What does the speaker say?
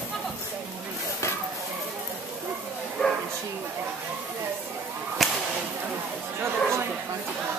And she confronted her.